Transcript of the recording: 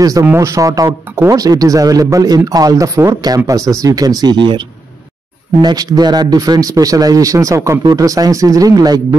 This is the most sought out course. It is available in all the four campuses, you can see here. Next, there are different specializations of computer science engineering like